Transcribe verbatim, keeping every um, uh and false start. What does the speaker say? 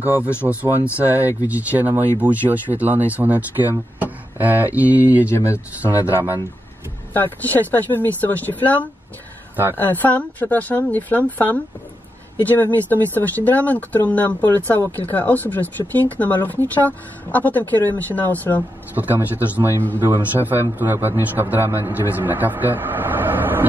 Wyszło słońce, jak widzicie na mojej buzi oświetlonej słoneczkiem, e, i jedziemy w stronę Drammen. Tak, dzisiaj spaliśmy w miejscowości Flam. Tak. E, Fam, przepraszam, nie Flam, Fam. Jedziemy w miejsce, do miejscowości Drammen, którą nam polecało kilka osób, że jest przepiękna, malownicza, a potem kierujemy się na Oslo. Spotkamy się też z moim byłym szefem, który akurat mieszka w Drammen, idziemy z nim na kawkę.